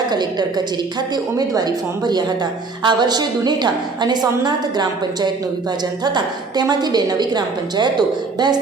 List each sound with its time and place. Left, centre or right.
0.1 s a woman's voice: right